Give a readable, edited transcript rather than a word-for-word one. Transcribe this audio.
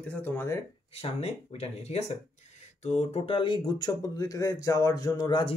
তোমাদের সামনে ওইটা নিয়ে, ঠিক আছে? তো টোটালি গুচ্ছ পদ্ধতিতে যাওয়ার জন্য রাজি।